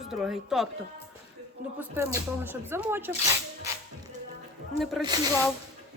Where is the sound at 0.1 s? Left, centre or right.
Centre.